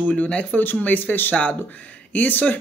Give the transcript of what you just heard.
Julho, né, que foi o último mês fechado. E